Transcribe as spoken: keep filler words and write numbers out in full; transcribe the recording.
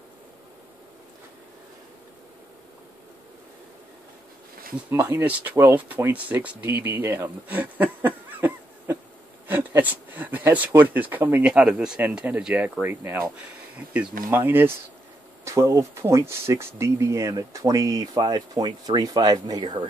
Minus twelve point six D B M. That's, that's what is coming out of this antenna jack right now, is minus twelve point six D B M at twenty-five point three five megahertz.